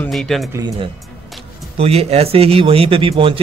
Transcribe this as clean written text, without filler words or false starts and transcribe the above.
Neat and clean है। तो ये ऐसे ही वहीं पे भी पहुंचे।